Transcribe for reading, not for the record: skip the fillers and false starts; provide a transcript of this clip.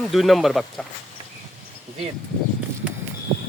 2 নম্বর বাচ্চা। জি।